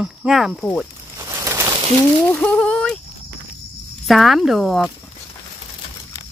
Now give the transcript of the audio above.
งามโพด โอ้ย สามดอก